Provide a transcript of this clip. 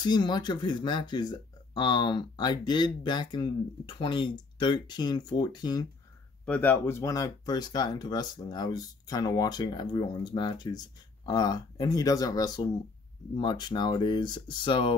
See much of his matches. I did back in 2013, 14, but that was when I first got into wrestling. I was kind of watching everyone's matches. And he doesn't wrestle much nowadays, so.